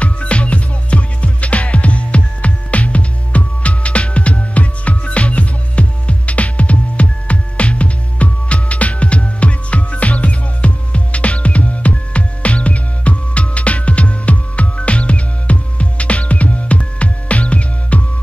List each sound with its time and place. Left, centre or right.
0.0 s music: left